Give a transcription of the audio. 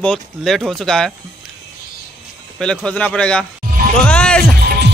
बहुत लेट हो चुका है, पहले खोजना पड़ेगा। तो गाइस।